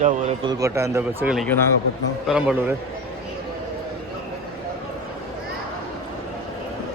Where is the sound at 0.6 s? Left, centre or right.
Centre.